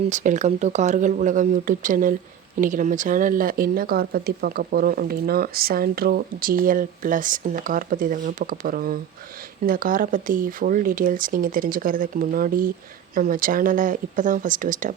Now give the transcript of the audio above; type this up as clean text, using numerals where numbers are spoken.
Friends, welcome to கார்கள் உலகம் YouTube channel. இன்றைக்கி நம்ம சேனலில் என்ன கார் பற்றி பார்க்க போகிறோம் அப்படின்னா, சாண்ட்ரோ ஜிஎல் ப்ளஸ் இந்த கார் பற்றி தாங்க பார்க்க போகிறோம். இந்த காரை பற்றி ஃபுல் டீட்டெயில்ஸ் நீங்கள் தெரிஞ்சுக்கிறதுக்கு முன்னாடி நம்ம சேனலை இப்போ தான் ஃபஸ்ட்டாக.